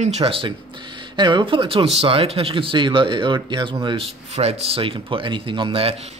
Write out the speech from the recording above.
Interesting. Anyway, we'll put that to one side. As you can see, look, it already has one of those threads, so you can put anything on there.